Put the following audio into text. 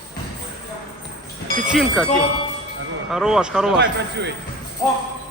Тичинка. Хорош, хорош. Давай, працюй.